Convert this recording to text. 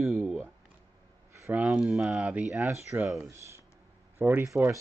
From the Astros. 44.